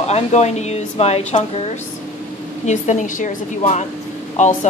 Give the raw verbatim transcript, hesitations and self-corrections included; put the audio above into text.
I'm going to use my chunkers. You can use thinning shears if you want also.